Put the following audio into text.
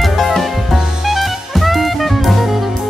(no speech)